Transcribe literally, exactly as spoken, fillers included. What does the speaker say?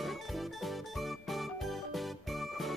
(no speech)